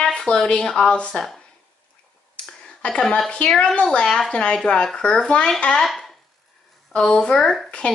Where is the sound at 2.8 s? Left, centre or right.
Left.